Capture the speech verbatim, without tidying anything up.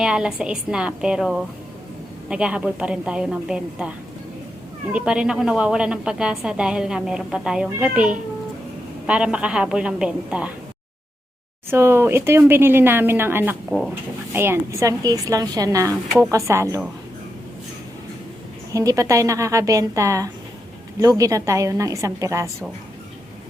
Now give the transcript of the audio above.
Alas sais na pero naghahabol pa rin tayo ng benta. Hindi pa rin ako nawawala ng pag-asa dahil nga meron pa tayong gabi para makahabol ng benta. So, ito yung binili namin ng anak ko. Ayan, isang case lang siya ng Coca Salo. Hindi pa tayo nakakabenta, lugi na tayo ng isang piraso.